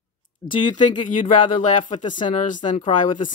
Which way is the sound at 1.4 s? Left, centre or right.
Left.